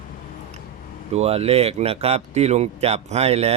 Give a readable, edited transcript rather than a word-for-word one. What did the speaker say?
ตัวเลขนะครับที่ลุงจับให้แล้ว